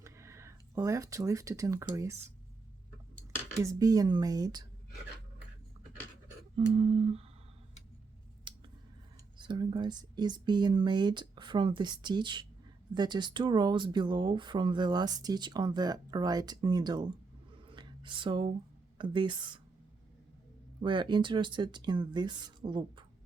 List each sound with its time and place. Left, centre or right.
0.0 s speech: centre
3.6 s speech: centre
6.7 s speech: right
8.5 s scissors: centre
9.4 s speech: centre
17.7 s a sound: centre
18.9 s speech: centre
20.8 s speech: centre